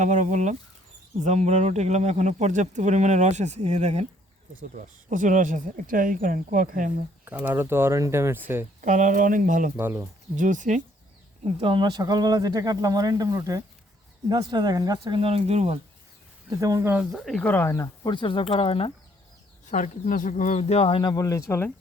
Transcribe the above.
আবারও বললাম, জাম্বুরা রুটে গেলাম, এখনও পর্যাপ্ত পরিমাণে রস আছে। এই দেখেন, প্রচুর রস আছে। একটা ই করেন, কোয়া খাই আমরা। কালারও তো অরেঞ্জ টাইমের। কালার অনেক ভালো, ভালো, জুসি। কিন্তু আমরা সকালবেলা যেটা কাটলাম অরেন্টাম রুটে, গাছটা দেখেন, গাছটা কিন্তু অনেক দুর্বল। এটা তেমন কোনো ই করা হয় না, পরিচর্যা করা হয় না, সার কীটনাশক দেওয়া হয় না বললেই চলে।